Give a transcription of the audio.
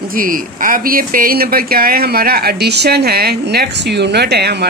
जी, अब ये page number क्या है हमारा? एडिशन है, नेक्स्ट यूनिट है हमारा।